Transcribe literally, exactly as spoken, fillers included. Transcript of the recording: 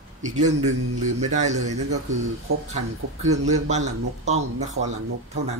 อีกเรื่องหนึ่งลืมไม่ได้เลยนั่นก็คือครบครันครบเครื่องเรื่องบ้านรังนกต้องนครรังนกเท่านั้น